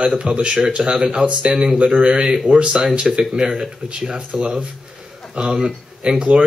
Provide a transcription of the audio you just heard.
The publisher to have an outstanding literary or scientific merit, which you have to love, and glory.